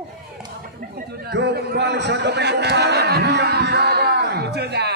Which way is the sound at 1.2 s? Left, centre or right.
Right.